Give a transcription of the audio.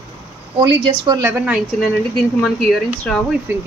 Only just for 1199 అండి. దీనికి మనకి ear rings Rao. If in